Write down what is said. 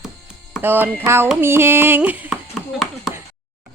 ตอนเขามีแฮง